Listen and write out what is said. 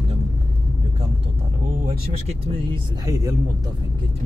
عندهم le calme total. وهادشي باش كيتميز الحي ديال الموظفين.